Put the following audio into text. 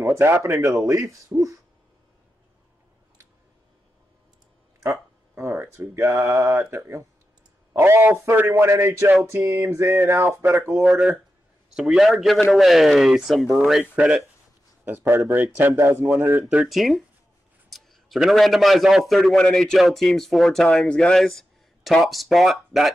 What's happening to the Leafs? Oof. Oh, all right, so we've got, there we go. All 31 NHL teams in alphabetical order. So we are giving away some break credit as part of break 10,113. So we're going to randomize all 31 NHL teams 4 times, guys. Top spot, that